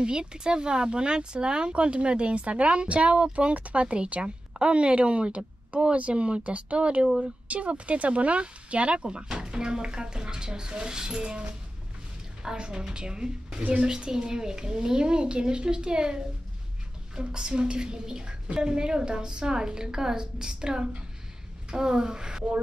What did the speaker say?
Invit să vă abonați la contul meu de Instagram, ceao.patricia. Am mereu multe poze, multe story-uri și vă puteți abona chiar acum. Ne-am urcat în ascensor și ajungem. El nu știe nimic, nimic, el nici nu știe aproximativ nimic. El mereu dansa, alerga, se distra. Oh, o.